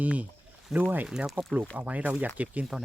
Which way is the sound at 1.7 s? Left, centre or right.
Right.